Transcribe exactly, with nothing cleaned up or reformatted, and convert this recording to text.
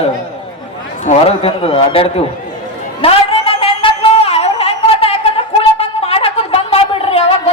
ಹೊರಗೆ ತಿಂದು ಅಡ್ಡಾಡ್ತೀವಿ. ನೋಡ್ರಿ, ನನ್ನ ಹೆಣ್ಮಕ್ಳು ಅವ್ರ ಹೆಂಗ್ ಗೊತ್ತಾ? ಯಾಕಂದ್ರೆ ಕೂಳೆ ಬಂದ್ ಮಾಡ್ ಹಾಕುದ್ ಬಂದ್ ಮಾಡ್ಬಿಡ್ರಿ ಅವಾಗ.